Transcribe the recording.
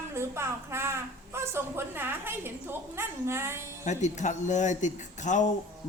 หรือเปล่าคราก็ส่งผลหนาให้เห็นทุกข์นั่นไง ไปติดขัดเลยติดเขา